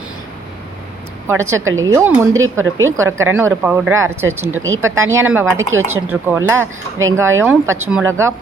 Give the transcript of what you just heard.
உடச்சக்கல்லையும் முந்திரி பருப்பையும் குறக்கறன்னு ஒரு பவுடராக அரைச்சி வச்சுட்டுருக்கேன். இப்போ தனியாக நம்ம வதக்கி வச்சுட்டுருக்கோம்ல, வெங்காயம், பச்சை மிளகா,